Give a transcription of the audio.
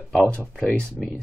Out of place means.